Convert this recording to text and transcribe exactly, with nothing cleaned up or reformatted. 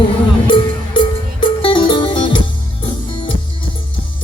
(no speech)